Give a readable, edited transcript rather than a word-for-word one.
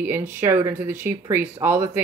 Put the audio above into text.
and showed unto the chief priests all the